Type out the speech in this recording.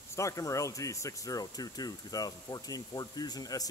Stock number LG6022, 2014 Ford Fusion.